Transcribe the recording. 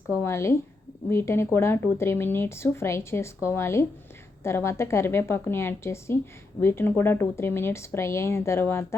వీటిని కూడా 2-3 minutes fry చేసుకోవాలి. తర్వాత కరివేపాకుని యాడ్ చేసి వీటిని కూడా 2-3 మినిట్స్ ఫ్రై అయిన తర్వాత.